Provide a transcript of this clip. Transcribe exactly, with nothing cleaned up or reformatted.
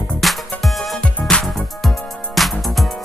(no speech)